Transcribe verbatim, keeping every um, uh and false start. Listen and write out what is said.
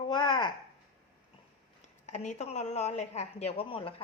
ราะว่า อันนี้ต้องร้อนๆเลยค่ะ เดี๋ยวก็หมดแล้วค่ะ